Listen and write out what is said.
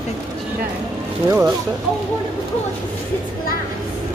Yeah, well, that's it. Oh, what of course, it's glass.